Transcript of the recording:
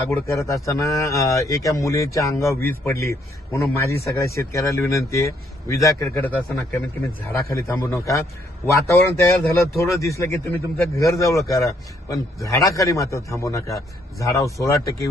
लागवड करत असताना एका मुलीच्या अंगावर वीज पडली. म्हणून माझी सगळ्या शेतकऱ्याला विनंती आहे, विजा कडकडत असताना कमीत कमी झाडाखाली थांबू नका. वातावरण तयार झालं, थोडं दिसलं की तुम्ही तुमचं घर जवळ करा, पण झाडाखाली मात्र थांबू नका. झाडावर 16%